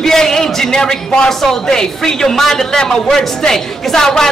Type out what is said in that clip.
Ain't generic bars all day. Free your mind and let my words stay. 'Cause I write.